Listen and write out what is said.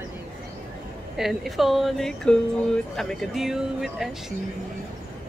And if only could, I make a deal with Ashy.